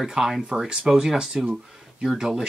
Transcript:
Kind for exposing us to your delicious.